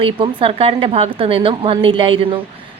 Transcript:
അറിയിപ്പും സർക്കാരിന്റെ ഭാഗത്തു നിന്നും വന്നില്ലായിരുന്നു.